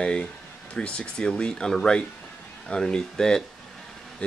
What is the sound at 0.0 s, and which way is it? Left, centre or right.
Speech, left.